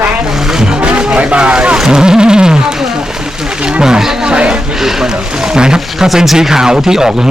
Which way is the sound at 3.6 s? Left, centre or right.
Right.